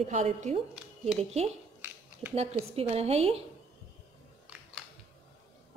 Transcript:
दिखा देती हूँ। ये देखिए कितना क्रिस्पी बना है ये।